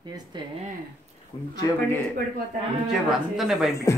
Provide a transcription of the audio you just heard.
వేస్తే కొంచెంసేపు అందరినీ భయం.